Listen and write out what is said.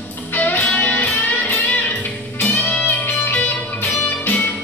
(no speech)